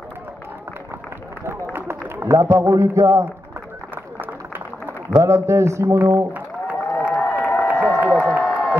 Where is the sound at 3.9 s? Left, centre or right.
Right.